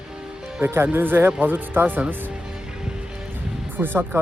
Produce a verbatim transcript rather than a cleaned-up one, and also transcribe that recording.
Ve kendinize hep hazır tutarsanız fırsat.